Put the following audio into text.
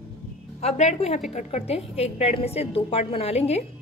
अब ब्रेड को यहाँ पे कट करते हैं। एक ब्रेड में से दो पार्ट बना लेंगे।